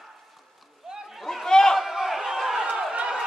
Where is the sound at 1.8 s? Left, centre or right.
Centre.